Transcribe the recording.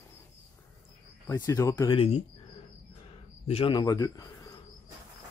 On va essayer de repérer les nids. Déjà, on en voit deux.